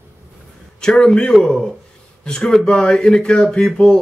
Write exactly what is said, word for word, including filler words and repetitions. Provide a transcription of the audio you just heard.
Cherimoya, discovered by Inca people.